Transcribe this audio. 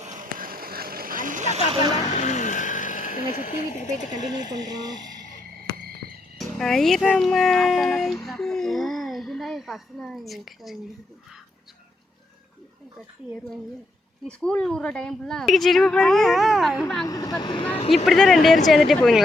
எங்கள் சித்தி வீட்டுக்கு போயிட்டு கண்டினியூ பண்ணுறோம். ஐரம்மா. இதுதான் பஸ்ஸில் பஸ் ஏறுவாங்க. நீ ஸ்கூல் விட்ற டைம் ஃபுல்லாக. சிரிப்பு பாருங்க. அங்கிட்டு 10 ரூபா. இப்படிதான் ரெண்டு பேரும் சேர்ந்துட்டே போவீங்களா?